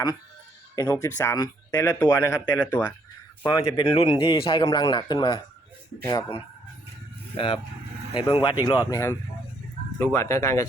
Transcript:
เป็น 63 แต่ละตัวนะครับ แต่ละตัวเพราะมันจะเป็นรุ่นที่ใช้กำลังหนักขึ้นมานะครับผม นะครับให้เบิ้งวัดอีกรอบนะครับ ดูวัดในการกระ